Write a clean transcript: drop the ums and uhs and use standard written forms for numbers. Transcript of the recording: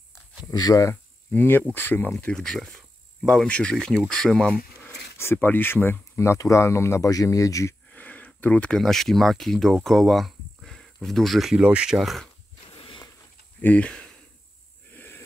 Że nie utrzymam tych drzew. Bałem się, że ich nie utrzymam. Sypaliśmy naturalną na bazie miedzi trutkę na ślimaki dookoła w dużych ilościach i